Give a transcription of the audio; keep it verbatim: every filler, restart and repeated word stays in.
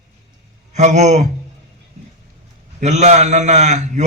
ಹಾಗೂ ಎಲ್ಲ ನನ್ನ ಯುವ.